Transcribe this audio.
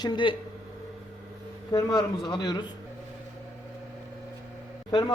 Şimdi fermuarımızı alıyoruz.